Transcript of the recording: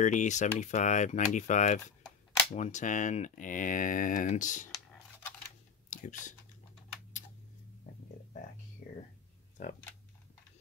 30, 75, 95, 110, and oops, I can get it back here without.